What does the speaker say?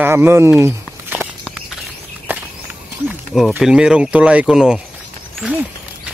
Amon. Oh, pilmirong tulay kuno.